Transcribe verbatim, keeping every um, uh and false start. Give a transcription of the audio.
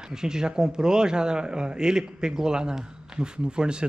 A gente já comprou, já, ele pegou lá na, no, no fornecedor.